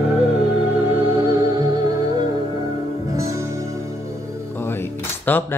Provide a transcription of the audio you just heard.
Rồi stop.